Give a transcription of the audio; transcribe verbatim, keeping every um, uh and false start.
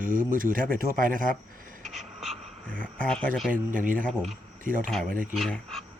มือถือแท็บเล็ตทั่วไปนะครับ นะฮะภาพก็จะเป็นอย่างนี้นะครับผมที่เราถ่ายไว้เมื่อกี้นะ